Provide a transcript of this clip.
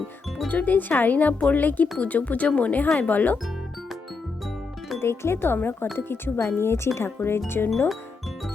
পুজোর দিন শাড়ি না পরলে কি পুজো পুজো মনে হয় বলো? তো দেখলে তো আমরা কত কিছু বানিয়েছি ঠাকুরের জন্য।